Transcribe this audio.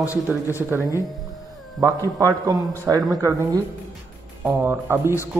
उसी तरीके से करेंगे। बाकी पार्ट को हम साइड में कर देंगे और अभी इसको।